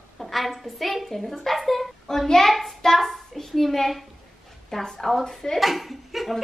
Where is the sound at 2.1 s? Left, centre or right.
Centre.